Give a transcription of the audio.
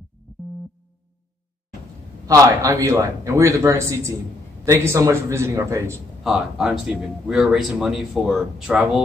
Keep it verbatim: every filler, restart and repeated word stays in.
Hi, I'm Eli, and we are the Burning Sea Team. Thank you so much for visiting our page. Hi, I'm Steven. We are raising money for travel.